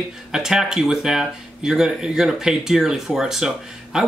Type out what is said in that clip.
Attack you with that, you're gonna pay dearly for it. So I